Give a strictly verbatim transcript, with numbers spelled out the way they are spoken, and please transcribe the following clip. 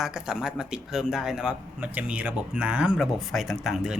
ก็สามารถมาติดเพิ่มได้นะครับ มันจะมีระบบน้ำระบบไฟต่างๆ เดิน